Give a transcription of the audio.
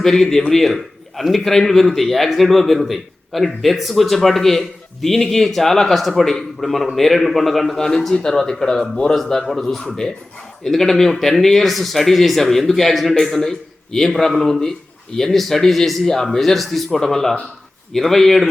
పెరిగింది every year. అన్ని క్రైమ్లు పెరుగుతాయి, యాక్సిడెంట్ కూడా పెరుగుతాయి. కానీ డెత్స్కి వచ్చేపాటికి దీనికి చాలా కష్టపడి ఇప్పుడు మనకు నేరేడుకొండ గంట కానించి తర్వాత ఇక్కడ బోరజ్ దాకా కూడా చూసుకుంటే, ఎందుకంటే మేము 10 years study చేసాము, ఎందుకు యాక్సిడెంట్ అవుతున్నాయి, ఏం ప్రాబ్లం ఉంది, ఇవన్నీ స్టడీ చేసి ఆ మెజర్స్ తీసుకోవడం వల్ల 27.